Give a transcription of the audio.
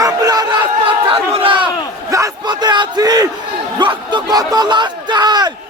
আমরা রাজপথ ছাড়বো না, রাজপথে আছি, রক্ত কত লাশ চাই।